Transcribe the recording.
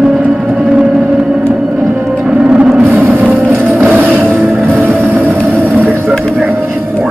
Excessive damage.